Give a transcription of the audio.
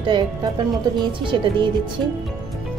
এটা 1 কাপের মতো নিয়েছি, সেটা দিয়ে দিচ্ছি।